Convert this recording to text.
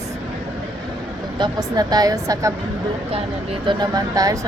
Kung tapos na tayo sa kabundukan, nandito naman tayo sa